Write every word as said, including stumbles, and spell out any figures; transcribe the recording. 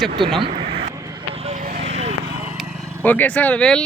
చెప్తున్నాం. Okay sir, well.